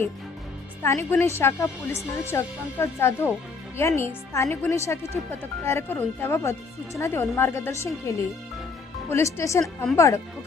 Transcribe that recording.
स्थानिक गुन्हे शाखा पोलीस निरीक्षक पंकज जाधव यांनी स्थानिक गुन्हे शाखेचे पथक तयार करून त्याबाबत सूचना देऊन मार्गदर्शन केले. पोलीस स्टेशन अंबड व.